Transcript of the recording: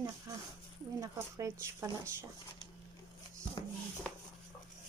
Naka-fridge pala siya. So,